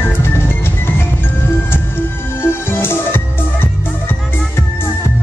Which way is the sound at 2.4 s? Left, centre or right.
Left.